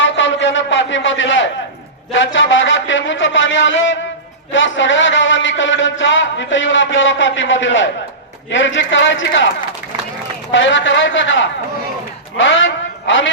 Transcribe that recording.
तालुक्यानं पाठिंबा दिलाय. ज्यांच्या भागात टेंभूचं पाणी आलं त्या सगळ्या गावांनी कलेढोणच्या इथे येऊन आपल्याला पाठिंबा दिलाय. इर्जी करायची का? पैरा करायचा का? मग आम्ही.